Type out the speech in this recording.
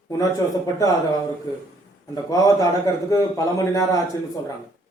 உணர்ச்சி வசப்பட்டு அதை அவருக்கு அந்த கோபத்தை அடக்கிறதுக்கு பல மணி நேரம் ஆச்சுன்னு சொல்கிறாங்க.